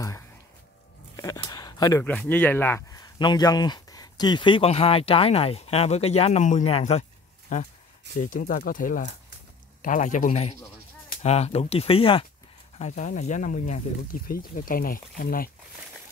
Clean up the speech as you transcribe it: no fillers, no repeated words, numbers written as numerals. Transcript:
Thôi được rồi, như vậy là nông dân chi phí khoảng hai trái này ha, với cái giá 50.000 thôi ha, thì chúng ta có thể là trả lại cho vườn này ha, đủ chi phí ha. Hai trái này giá 50.000 thì đủ chi phí cho cái cây này hôm nay.